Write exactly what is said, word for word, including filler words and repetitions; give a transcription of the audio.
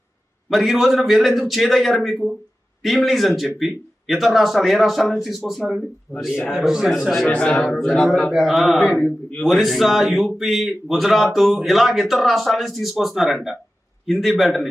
మరి ఈ రోజున వీళ్ళు ఎందుకు చేదయ్యారు మీకు? టీమ్ లీజ్ అని చెప్పి ఇతర రాష్ట్రాలు, ఏ రాష్ట్రాల నుంచి తీసుకొస్తున్నారండి? ఆ, ఒరిస్సా, యూపీ, గుజరాత్, ఇలాగ ఇతర రాష్ట్రాల నుంచి తీసుకొస్తున్నారంట హిందీ బెల్ట్ నుంచి.